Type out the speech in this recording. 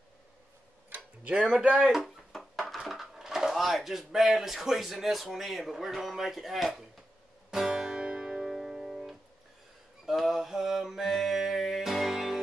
Jam a day. Alright, just barely squeezing this one in, but we're gonna make it happen. Amazing.